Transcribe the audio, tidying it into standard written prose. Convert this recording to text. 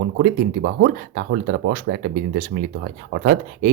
করি তিনটি বাহুর, তাহলে তারা পরস্পর একটা বিন্দুতে এসে মিলিত হয়। অর্থাৎ এই।